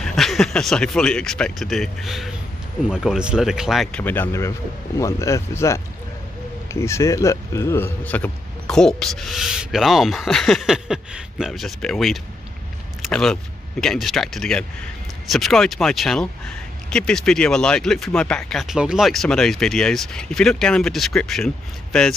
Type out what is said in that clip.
As I fully expect to do. Oh my god, there's a load of clag coming down the river. What on earth is that? Can you see it? Look, ugh, it's like a corpse. Like an arm. No, it was just a bit of weed. I'm getting distracted again. Subscribe to my channel. Give this video a like. Look through my back catalogue. Like some of those videos. If you look down in the description, there's